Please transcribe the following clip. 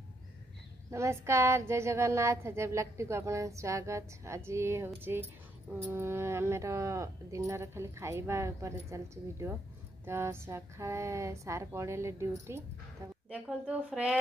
ନମସ୍କାର, ଜୟ ଜଗନ୍ନାଥ। ଜୟ ବ୍ଲାକ୍ ଟିକୁ ଆପଣଙ୍କ ସ୍ୱାଗତ। ଆଜି ହେଉଛି ଆମର ଦିନରେ ଖାଲି ଖାଇବା ଉପରେ ଚାଲିଛି ଭିଡ଼ିଓ। ତ ସକାଳେ ସାର୍ ପଳେଇଲେ ଡ୍ୟୁଟି। ତ ଦେଖନ୍ତୁ।